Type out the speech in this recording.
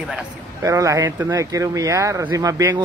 Liberación. Pero la gente no se quiere humillar, si más bien.